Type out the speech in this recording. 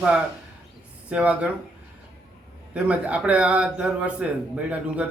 સેવાગણ તેમજ આપણે આ દર વર્ષે બૈડા ડુંગર.